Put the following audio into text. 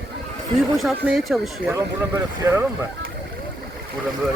Suyu boşaltmaya çalışıyor. O zaman buradan böyle sıyaralım mı? Buradan böyle.